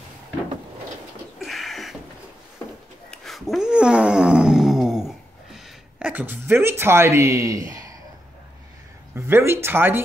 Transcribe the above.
Ooh, that looks very tidy. Very tidy.